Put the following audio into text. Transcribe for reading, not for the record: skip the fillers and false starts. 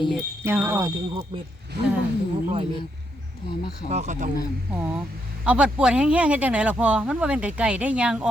เมตร ย่างอ้อม 500ถึง6เมตร ถึง600เมตร พอมาเขา พ่อก็ต้อง อ๋อเอาบัดปวดแห้งๆเฮ็ดจังไดล่ะพ่อมันบ่แม่นไกลๆได้ย่าง